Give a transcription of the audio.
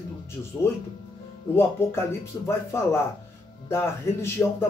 18, o Apocalipse vai falar da religião da